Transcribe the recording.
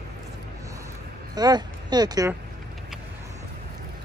Yeah, Kira.